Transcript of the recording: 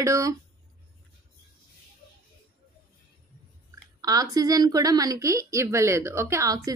Oxygen కూడా మనకి ఇవ్వలేదు. Okay, oxygen.